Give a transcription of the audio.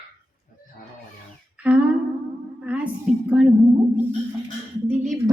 આ સ્પીકર હું દિલીપ.